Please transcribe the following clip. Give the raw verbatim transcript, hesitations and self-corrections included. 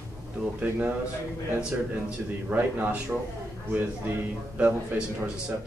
Dual pig nose, insert into the right nostril with the bevel facing towards the septum.